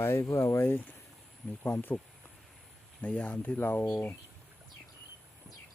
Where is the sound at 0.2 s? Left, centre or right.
Left.